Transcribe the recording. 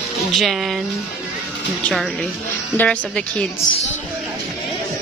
Jen, and Charlie. And the rest of the kids.